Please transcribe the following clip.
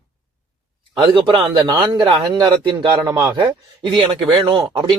அதுக்கப்புறம் அந்த நான்கிற அகங்காரத்தின் காரணமாக இது எனக்கு வேணும்.